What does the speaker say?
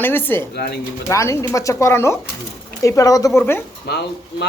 হয়েছে? Running. Running, ডিম বাচ্চা করানো। এই পেয়ারা কত পড়বে? মাল।